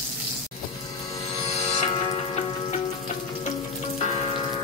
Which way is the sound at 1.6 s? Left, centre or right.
Left.